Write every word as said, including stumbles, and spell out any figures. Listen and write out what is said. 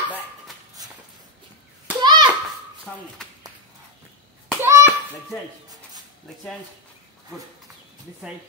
Back. सामने। Leg change. Leg change. Good. This side.